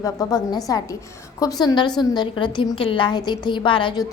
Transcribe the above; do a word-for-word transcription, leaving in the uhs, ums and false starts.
बाप्पा बघण्यासाठी. खूप सुंदर सुंदर इकडं थीम केलेलं आहे. तर इथेही बारा ज्योती.